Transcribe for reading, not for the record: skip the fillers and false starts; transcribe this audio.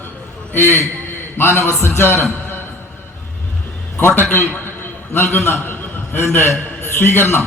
ഈ മാനവ സഞ്ചാരം കോട്ടക്കൽ നൽകുന്ന ഇതിന്റെ സ്വീകരണം.